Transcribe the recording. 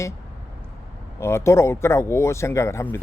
돌아올 거라고 생각을 합니다.